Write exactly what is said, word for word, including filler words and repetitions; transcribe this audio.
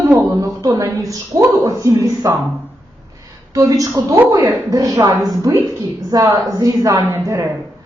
Встановлено, хто наніс шкоду оцім лісам, то відшкодовує державі збитки за зрізання дерев.